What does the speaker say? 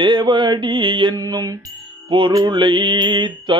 சேவடி என்னும் பொருளை.